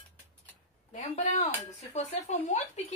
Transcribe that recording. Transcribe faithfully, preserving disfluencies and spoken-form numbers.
Lembrando, se você for muito pequeno,